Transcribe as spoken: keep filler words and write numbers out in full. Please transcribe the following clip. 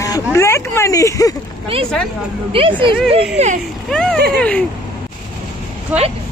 Black money. This is business. ખોલ.